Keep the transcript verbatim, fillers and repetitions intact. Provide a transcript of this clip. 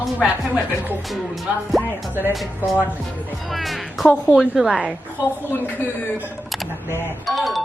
ต้อง wrap ให้เหมือนเป็น cocoon ป่ะ ใช่เขาจะได้เป็นก้อนเหมือนอยู่ในท้อง Cocoon คืออะไร Cocoon คือ ดักแด้ เออ